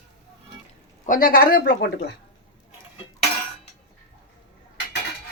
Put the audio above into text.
கொஞ்சம் கருவேப்பிலை போட்டுக்கலாம்.